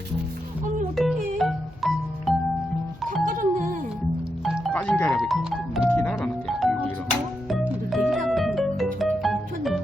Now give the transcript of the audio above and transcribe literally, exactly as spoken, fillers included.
어머, 어떡해. 다 까졌네. 까진 게 아니라 뭉티 날아놨대요. 아, 진짜요? 근데 내리다가 저기 묻혔네.